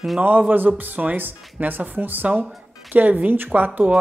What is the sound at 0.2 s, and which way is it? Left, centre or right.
Speech, right.